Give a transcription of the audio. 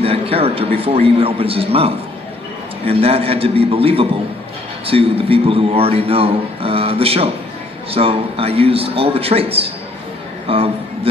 That character before he even opens his mouth. And that had to be believable to the people who already know the show. So I used all the traits of